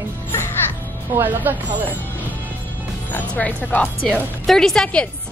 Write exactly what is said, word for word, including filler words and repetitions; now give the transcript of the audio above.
Oh, I love that color. That's where I took off to. thirty seconds.